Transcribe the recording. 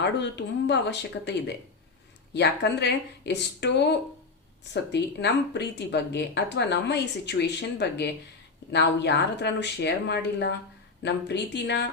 ಮಾಡೋದು ತುಂಬ ಅವಶ್ಯಕತೆ ಇದೆ. ಯಾಕಂದರೆ ಎಷ್ಟೋ ಸತಿ ನಮ್ಮ ಪ್ರೀತಿ ಬಗ್ಗೆ ಅಥವಾ ನಮ್ಮ ಈ ಸಿಚುವೇಶನ್ ಬಗ್ಗೆ ನಾವು ಯಾರ ಹತ್ರನೂ ಶೇರ್ ಮಾಡಿಲ್ಲ. ನಮ್ಮ ಪ್ರೀತಿನ.